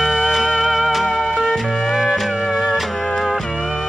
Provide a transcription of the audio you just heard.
(no speech)